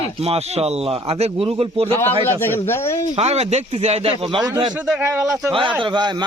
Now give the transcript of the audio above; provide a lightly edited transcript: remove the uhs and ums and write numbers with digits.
মাশাআল্লাহ, আজকে গুরুকুল পর্যাপ্ত হাইট আছে। হ্যাঁ ভাই, দেখতেছি, এই দেখো মাহমুদ ভাই। শুধু খাই ভালো আছে। ভাই আতর ভাই।